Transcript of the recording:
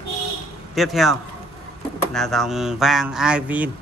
Tiếp theo là dòng vang Ivin.